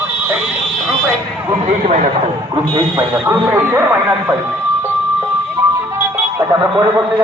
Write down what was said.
Group 8 -5, group 8 minus, group 8 -5। আচ্ছা, আমরা পরে বসে।